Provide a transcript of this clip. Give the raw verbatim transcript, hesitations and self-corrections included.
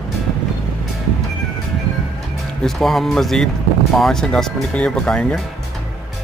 इसको हम मज़ीद पाँच से दस मिनट के लिए पकाएंगे।